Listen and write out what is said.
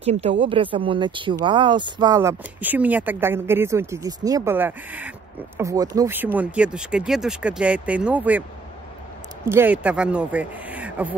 Каким-то образом он ночевал с валом. Еще меня тогда на горизонте здесь не было. Вот, ну, в общем, он дедушка, дедушка для этой новой, для этого новой.